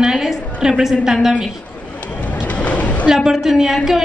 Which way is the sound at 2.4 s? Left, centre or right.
Left.